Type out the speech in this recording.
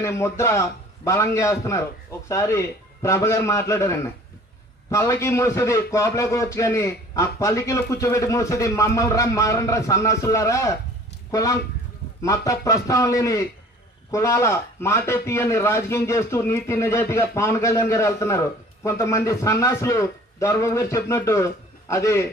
ముద్ర బలంగా వేస్తున్నారు. ఒకసారి ప్రభ గారు మాట్లాడారండి, పల్లకి మోసేది కోపలేకపోవచ్చు కానీ ఆ పల్లికిలో కూర్చోబెట్టి మోసేది మమ్మల్ని రా మారండి రా సన్నాసులారా, కులం మత ప్రస్తావన లేని కులాల మాటే తీయని రాజకీయం చేస్తూ నీతి నిజాయితీగా పవన్ కళ్యాణ్ గారు వెళ్తున్నారు. కొంతమంది సన్నాసులు దొరబాబు గారు చెప్పినట్టు అది.